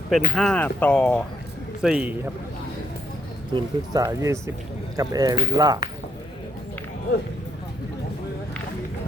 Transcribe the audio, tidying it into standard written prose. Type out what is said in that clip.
เป็น5-4ครับ ทีมพฤกษา20 กับแอร์วิลล่า